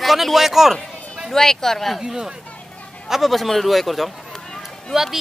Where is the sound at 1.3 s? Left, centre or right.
Centre.